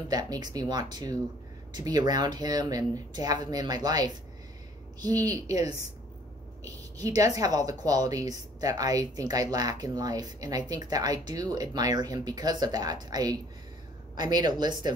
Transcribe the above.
That makes me want to be around him and to have him in my life. He does have all the qualities that I think I lack in life, and I think that I do admire him because of that. I made a list of